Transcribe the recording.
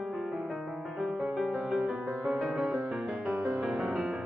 (no speech)